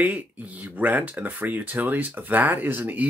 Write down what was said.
Rent and the free utilities, that is an